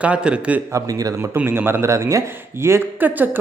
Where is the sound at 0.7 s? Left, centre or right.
Right.